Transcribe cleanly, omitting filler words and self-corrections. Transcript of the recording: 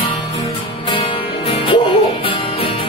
Whoa.